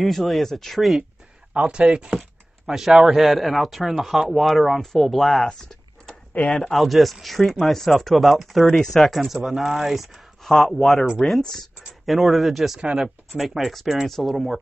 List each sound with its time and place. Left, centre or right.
0.0 s speech: centre
1.5 s speech: centre
2.6 s speech: centre
5.5 s a sound: centre
6.3 s speech: left
6.6 s speech: centre
10.4 s speech: centre
13.4 s speech: centre